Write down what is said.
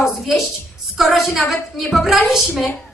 Rozwieść, skoro się nawet nie pobraliśmy?